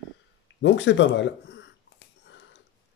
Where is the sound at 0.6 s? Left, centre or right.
Left.